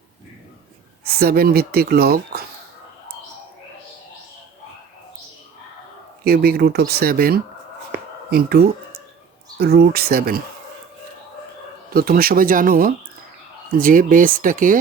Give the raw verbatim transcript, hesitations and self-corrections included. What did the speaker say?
Seven ভিত্তিক log cubic root of seven into root seven. তো তোমরা সবাই জানো যে বেসটাকে।